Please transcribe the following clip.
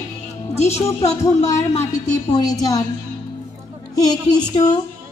যিশু প্রথমবার মাটিতে পড়ে যান। হে খ্রিস্ট।